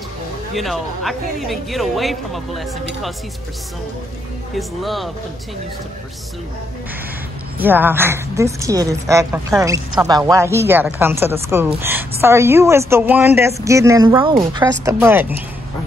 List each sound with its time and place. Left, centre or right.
0.6 s speech: centre
4.6 s speech: centre
7.5 s a woman's voice: centre